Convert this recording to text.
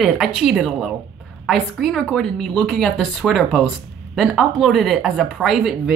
I cheated a little. I screen recorded me looking at this Twitter post, then uploaded it as a private video.